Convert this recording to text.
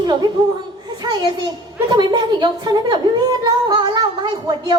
เหรอพี่พวง ไม่ใช่อะสิ แล้วทำไมแม่ถึงยกฉันให้ไปกับพี่เวทเล่า พ่อเหล้ามาให้ขวดเดียว